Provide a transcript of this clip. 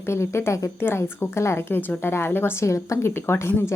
ിട്ട് തികത്തി rice കുക്കറിൽ ഇറക്കി വെച്ചു കേട്ടോ. രാവിലെ കുറച്ച് എളുപ്പം കിട്ടിക്കോട്ടെ എന്ന്.